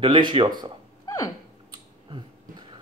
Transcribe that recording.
Delicioso.